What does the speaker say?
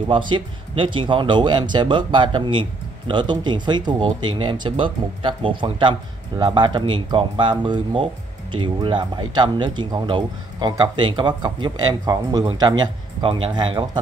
Bao ship. Nếu chuyển khoản đủ em sẽ bớt 300.000, đỡ tốn tiền phí thu hộ tiền nên em sẽ bớt 1% là 300.000, còn 31 triệu là 700 nếu chuyển khoản đủ. Còn cọc tiền các bác cọc giúp em khoảng 10% nha. Còn nhận hàng các bác.